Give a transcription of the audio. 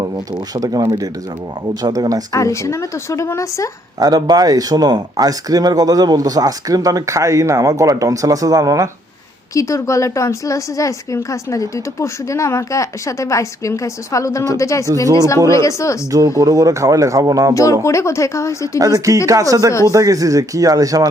মতো, ওর সাথে কেন আমি ডেটে যাবো? ওর সাথে কেন আইসক্রিম? আলিশা নামে তোর ছোট বোন আছে? আরে ভাই শোনো, আইসক্রিমের কথা যে বলতেছো, আইসক্রিম তো আমি খাই না, আমার গলায় টনসিল আছে জানো না? কি তোর গলা টনসিল আছে যে আইসক্রিম খাস না? যে তুই তো পরশুদিন আমাকে সাথে আইসক্রিম খাইছিস, ফালুদার মধ্যে যে আইসক্রিম দিছিলাম ভুলে গেছিস? জোর করে করে খাওয়াইলে খাবো না? বলো। জোর করে কোথায় খাওয়াইছিস তুই? নিজ থেকে তো আচ্ছা কি কার সাথে বলছস। কোথায় গেছি যে কি আলিশা?